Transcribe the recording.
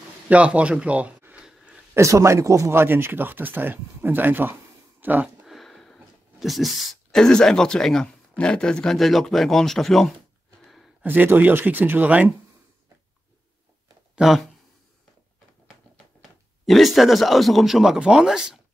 Ja, war schon klar. Es war meine Kurvenradien nicht gedacht, das Teil. Ganz einfach. Ja. Es ist einfach zu eng. Ne? Da kann der Lok gar nicht dafür. Da seht ihr hier, ich krieg's nicht wieder rein. Da. Ihr wisst ja, dass er außenrum schon mal gefahren ist.